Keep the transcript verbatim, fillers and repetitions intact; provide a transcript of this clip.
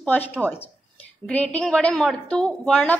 સ્પષ્ટ હોય છે. ગ્રેટિંગ વડે મળતું વર્ણ.